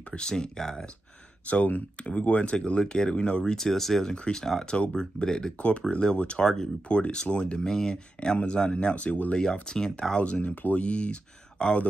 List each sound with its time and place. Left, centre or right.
0.1 s speech: centre
1.4 s speech: left
3.5 s speech: centre
4.0 s speech: centre
5.6 s speech: left
9.3 s speech: centre